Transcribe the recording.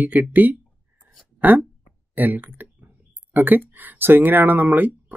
കിട്ടി and L കിട്ടി. Okay, so ഇങ്ങനെയാണ് നമ്മൾ ഈ